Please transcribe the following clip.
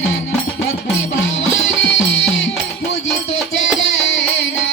भक्ती भावाने पूजितो चरण.